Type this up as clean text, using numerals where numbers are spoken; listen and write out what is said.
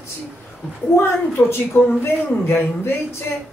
Quanto ci convenga invece.